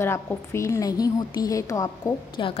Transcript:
अगर आपको फील नहीं होती है तो आपको क्या।